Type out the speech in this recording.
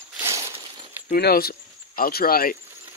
Who knows? I'll try.